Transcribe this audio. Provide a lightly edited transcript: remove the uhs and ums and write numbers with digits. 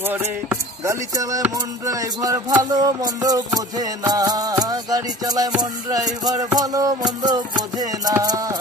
ঘরে। গাড়ি চালায় মন ড্রাইভার ভালো মন্দ বোঝে না, গাড়ি চালায় মন ড্রাইভার ভালো মন্দ বোঝে না।